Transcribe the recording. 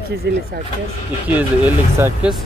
258. 258.